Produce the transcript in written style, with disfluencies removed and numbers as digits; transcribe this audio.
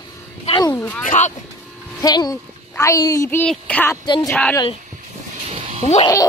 And I be Captain Turtle.